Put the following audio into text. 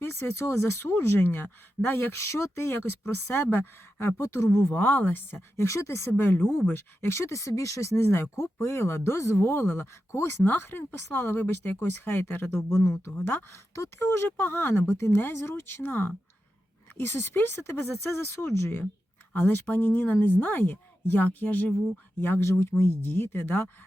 цього засудження, да, якщо ти якось про себе потурбувалася, якщо ти себе любиш, якщо ти собі щось, не знаю, купила, дозволила, когось нахрен послала, вибачте, якогось хейтера довбанутого, да, то ти вже погана, бо ти незручна. І суспільство тебе за це засуджує. Але ж пані Ніна не знає, як я живу, як живуть мої діти, да?